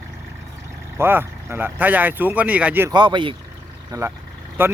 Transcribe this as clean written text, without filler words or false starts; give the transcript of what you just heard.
พอนั่นแหละถ้าอยากให้สูงก็นี่ก็ยืดคอไปอีก นั่นแหละ